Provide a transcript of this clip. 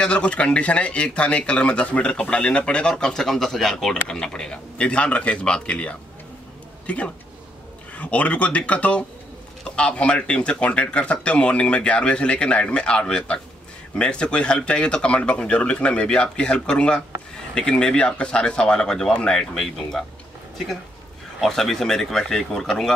अंदर कुछ कंडीशन है, एक थान एक कलर में 10 मीटर कपड़ा लेना पड़ेगा और कम से कम 10,000 का ऑर्डर करना पड़ेगा। ये ध्यान रखें इस बात के लिए आप, ठीक है ना। और भी कोई दिक्कत हो तो आप हमारी टीम से कांटेक्ट कर सकते हो, मॉर्निंग में 11 बजे से लेकर नाइट में 8 बजे तक। मेरे से कोई हेल्प चाहिए तो कमेंट बॉक्स में जरूर लिखना, मैं भी आपकी हेल्प करूंगा, लेकिन मैं भी आपके सारे सवालों का जवाब नाइट में ही दूंगा, ठीक है ना। और सभी से मैं रिक्वेस्ट एक और करूंगा।